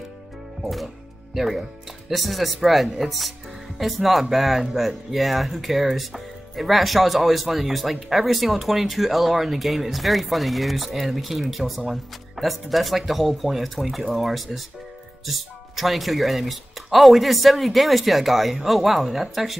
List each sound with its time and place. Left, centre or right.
1.3 s speech: centre